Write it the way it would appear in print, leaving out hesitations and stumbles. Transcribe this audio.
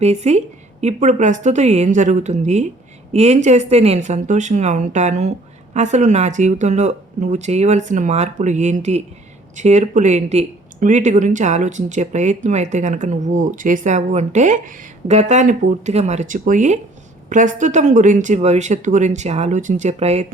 ఆపేసి ఇప్పుడు ప్రస్తుతం ఏం జరుగుతుంది, ఏం చేస్తే నేను సంతోషంగా ఉంటాను, అసలు నా జీవితంలో నువ్వు చేయవలసిన మార్పులు ఏంటి, చేర్పులు ఏంటి, వీటి గురించి ఆలోచించే ప్రయత్నం అయితే కనుక నువ్వు చేశావు అంటే గతాన్ని పూర్తిగా మర్చిపోయి ప్రస్తుతం గురించి, భవిష్యత్తు గురించి ఆలోచించే ప్రయత్నం.